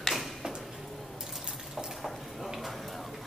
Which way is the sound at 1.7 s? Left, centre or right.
Centre.